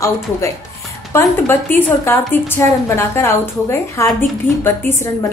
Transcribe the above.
Out हो गए। पंत 32 और कार्तिक 6 रन बनाकर आउट हो गए। हार्दिक भी 32 रन।